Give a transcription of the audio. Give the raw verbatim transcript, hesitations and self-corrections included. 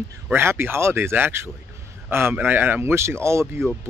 Or happy holidays, actually. Um, and, I, and I'm wishing all of you a